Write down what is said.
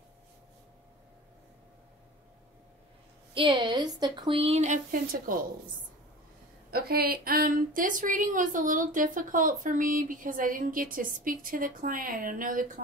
Is the Queen of Pentacles. Okay, this reading was a little difficult for me because I didn't get to speak to the client. I don't know the client.